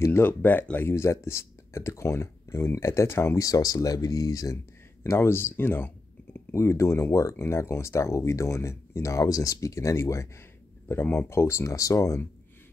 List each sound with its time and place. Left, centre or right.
0.2 s speech: left
0.7 s speech: left
3.3 s speech: left
5.0 s speech: left
6.5 s speech: left
9.3 s speech: left
10.9 s speech: left